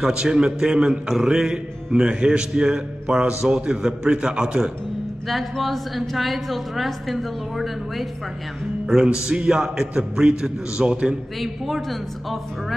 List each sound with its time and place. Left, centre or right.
0.1 s a man's voice: centre
5.3 s a woman's voice: centre
8.8 s a man's voice: centre
11.3 s a woman's voice: centre